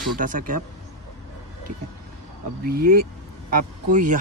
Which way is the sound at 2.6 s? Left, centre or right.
Right.